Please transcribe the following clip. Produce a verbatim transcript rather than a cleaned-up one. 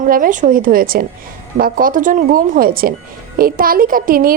সংগ্রামে শহীদ হয়েছেন বা কতজন গুম হয়েছেন। এই তালিকাটি।